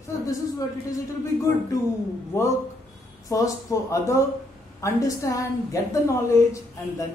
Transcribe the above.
So this is what it is. It will be good to work first for other, understand, get the knowledge, and then.